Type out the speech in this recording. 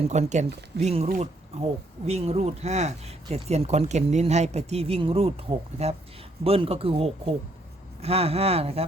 ขอนแก่นวิ่งรูด 6 วิ่งรูด 5 แต่เซียนขอนแก่นเน้นให้ไปที่วิ่งรูด 6 นะครับ เบิ้ลก็คือ 6 6 5 5 นะครับ